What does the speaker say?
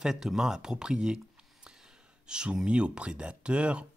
Parfaitement approprié. Soumis aux prédateurs.